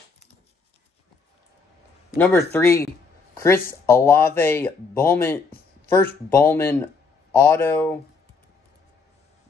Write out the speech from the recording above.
Number 3, Chris Olave, Bowman, first Bowman auto.